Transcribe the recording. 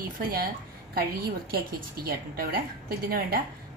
Beef ഞാൻ കഴുകി വൃത്തിയാക്കി വെച്ചിരിക്കുകയാണ് കേട്ടോ ഇവിടെ. അപ്പോൾ ഇതിന് വേണ്ട